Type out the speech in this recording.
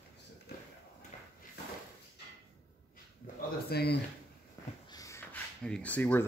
Set that down. The other thing, you can see where the